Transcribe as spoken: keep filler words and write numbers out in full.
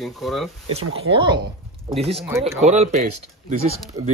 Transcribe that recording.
In coral. It's from coral. This is oh coral, coral paste. This is.